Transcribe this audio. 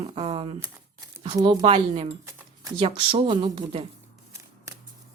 Глобальним, якщо воно буде.